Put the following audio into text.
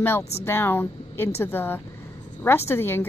Melts down into the rest of the ingredients.